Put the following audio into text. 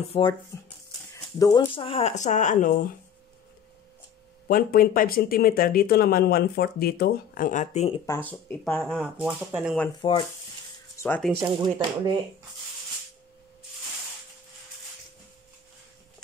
1/4. Doon sa ano 1.5 cm, dito naman 1/4 dito ang ating pumasok tayo ng 1/4. So atin siyang guhitan uli.